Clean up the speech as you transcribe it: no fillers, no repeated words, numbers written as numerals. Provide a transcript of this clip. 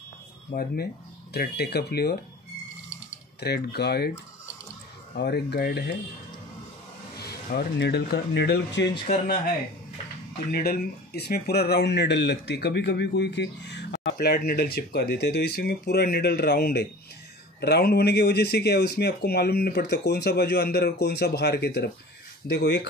बाद में thread take up lever, thread guide और एक गाइड है, और निडल चेंज करना है तो निडल इसमें पूरा राउंड निडल लगती है। कभी कभी कोई के फ्लैट निडल चिपका देते हैं, तो इसमें पूरा निडल राउंड है। राउंड होने की वजह से क्या है, उसमें आपको मालूम नहीं पड़ता कौन सा बाजू अंदर और कौन सा बाहर की तरफ। देखो ये।